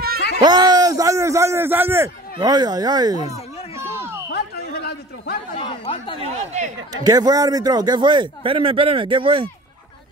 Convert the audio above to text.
¡Ay, salve, salve, salve! ¡Ay, ay, ay! Señor Jesús, falta, dice el árbitro, falta, dice. Falta, dice. ¿Qué fue, árbitro? ¿Qué fue? Espéreme, espéreme, ¿qué fue?